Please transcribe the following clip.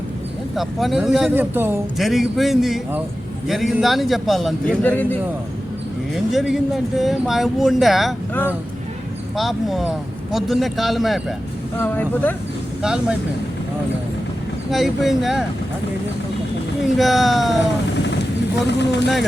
ఏం తప్పు అనేది విషయం కాదు. చెప్తావు. జరిగిపోయింది, జరిగిందా అని చెప్పాలి అంతే. ఏం జరిగింది? ఏం జరిగిందంటే మా అవ్వ ఉండే, పాపము పొద్దున్నే కాలం అయిపోయా. అయిపోతే కాలం అయిపోయింది. ఇంకా అయిపోయిందా, ఇంకా ఈ బొరుగులు ఉన్నాయి.